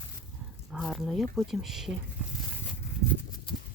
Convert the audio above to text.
Гарно. Я потім ще.